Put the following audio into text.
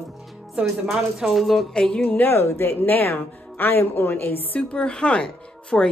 So it's a monotone look, and you know that now I am on a super hunt for a